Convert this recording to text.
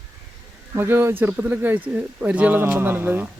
നമുക്ക് ചെറുപ്പത്തിലൊക്കെ കഴിച്ച് പരിചയമുള്ള സംഭവം തന്നെയല്ലേ?